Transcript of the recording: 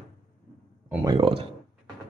Oh my god.